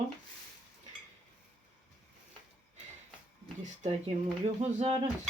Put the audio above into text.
Дістаємо його зараз.